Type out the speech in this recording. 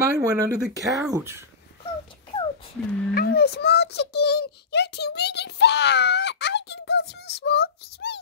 Mine went under the couch. Couch, couch. I'm a small chicken. You're too big and fat. I can go through small space.